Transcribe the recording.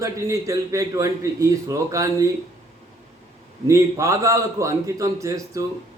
అంతటినీ తెలిపేటువంటి ఈ శ్లోకాన్ని నీ పాదాలకు అంకితం చేస్తూ.